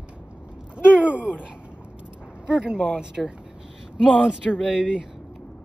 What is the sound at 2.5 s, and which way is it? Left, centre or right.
Speech, centre.